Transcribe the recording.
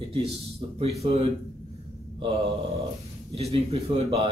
It is being preferred by